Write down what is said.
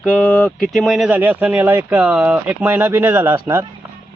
किती महिने झाले असताना याला एक महिना बी नाही झाला असणार.